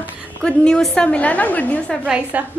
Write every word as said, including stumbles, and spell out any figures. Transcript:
Good news सा मिला ना, good news surprise सा।